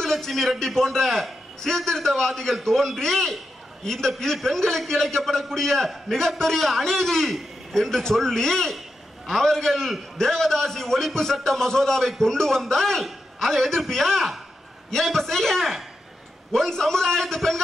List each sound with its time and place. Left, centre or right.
0.0 s a man's voice: centre